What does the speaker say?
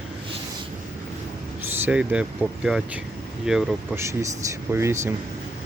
Все йде по 5 євро, по 6, по 8.